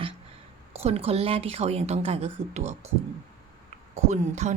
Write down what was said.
คนคนแรกที่เขายังต้องการก็คือตัวคุณ คุณเท่า